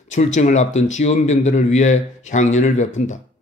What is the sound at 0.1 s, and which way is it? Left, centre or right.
Speech, left.